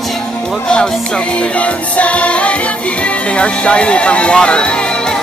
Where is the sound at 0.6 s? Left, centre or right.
Centre.